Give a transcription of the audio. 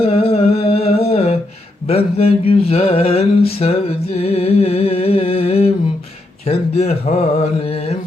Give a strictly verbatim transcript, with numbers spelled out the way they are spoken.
Ben de güzel sevdim kendi halim.